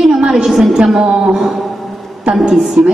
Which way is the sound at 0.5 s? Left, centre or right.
Centre.